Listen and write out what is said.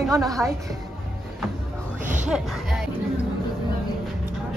On a hike. Oh shit.